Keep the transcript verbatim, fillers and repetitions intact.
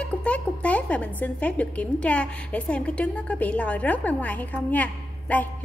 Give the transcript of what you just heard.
Cục tác cục tác và mình xin phép được kiểm tra để xem cái trứng nó có bị lòi rớt ra ngoài hay không nha. Đây.